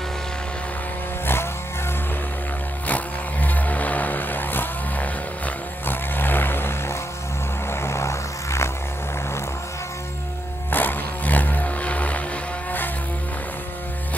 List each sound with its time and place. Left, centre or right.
1.2 s vehicle: left
2.9 s vehicle: left
7.7 s vehicle: left
10.7 s music: left